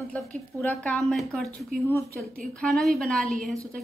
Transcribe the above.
मतलब कि पूरा काम मैं कर चुकी हूँ, अब चलती हूँ। खाना भी बना लिए हैं, सोचा।